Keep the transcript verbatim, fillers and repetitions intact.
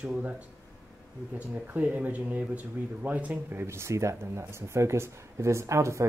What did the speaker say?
Sure that you're getting a clear image and you're able to read the writing. If you're able to see that, then that's in focus. If it's out of focus,